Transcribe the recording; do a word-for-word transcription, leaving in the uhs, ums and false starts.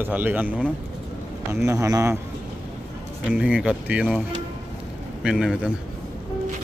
සල්ලි ගන්න ඕන. අන්න හනා එන්නෙන් එකක් තියෙනවා මෙන්න මෙතන.